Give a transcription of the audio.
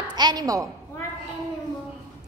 Animal? What animal?